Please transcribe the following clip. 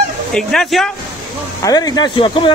Ignacio. A ver, Ignacio, ¿cómo?